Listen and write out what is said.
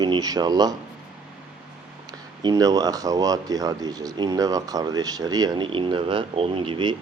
İnşallah İnne ve ahavatiha diyeceğiz. İnne ve kardeşleri, yani inne ve onun gibi.